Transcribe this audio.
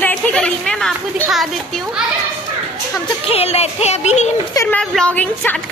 रहे थे गली में, मैं आपको दिखा देती हूँ। हम सब खेल रहे थे अभी, फिर मैं व्लॉगिंग स्टार्ट।